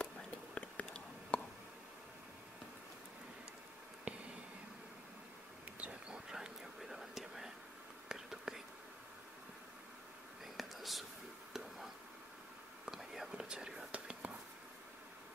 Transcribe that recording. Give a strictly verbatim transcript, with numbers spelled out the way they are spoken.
Po' meglio quello bianco. E c'è un ragno qui davanti a me, credo che venga dal soffitto, ma come diavolo ci è arrivato fin qua?